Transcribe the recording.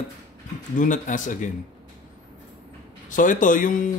Do not ask again. So ito, yung